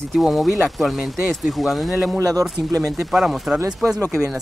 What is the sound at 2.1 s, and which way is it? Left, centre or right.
Speech, right.